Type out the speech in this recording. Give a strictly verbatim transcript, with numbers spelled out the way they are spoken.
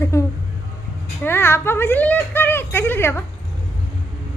हाँ आपा मजे ले करे, कैसी लग रही आपा?